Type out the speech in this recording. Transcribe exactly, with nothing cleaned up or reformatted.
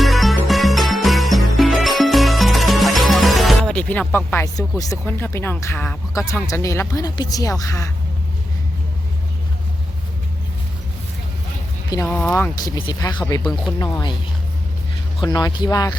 สวัสดีพี่น้องปองปายสู้กูสุคนค่ะพี่น้องค่ะพบกับช่องจันนีและเพื่อนอภิเชียวค่ะ พี่น้องคลิปนี้สิพาเขาไปเบิ่งคนน้อย คนน้อยที่ว่า